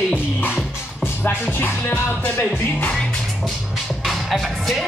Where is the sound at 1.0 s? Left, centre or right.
Left.